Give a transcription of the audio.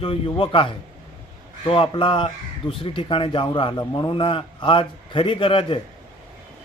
जो युवक आहे तो आपला दुसरी ठिकाणी जाऊन राहिला, म्हणून आज खरी गरज आहे.